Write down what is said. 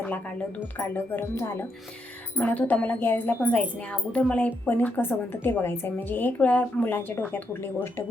काढलं, दूध काढलं, गरम झालं. म्हणत होता मला गॅरेजला पण जायचं नाही, अगोदर मला हे पनीर कसं बनतं ते बघायचं आहे. म्हणजे एक वेळा मुलांच्या डोक्यात कुठली गोष्ट.